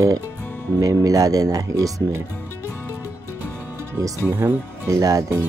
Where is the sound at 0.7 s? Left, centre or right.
Right.